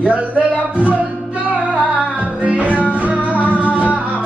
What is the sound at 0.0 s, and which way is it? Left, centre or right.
Music, right.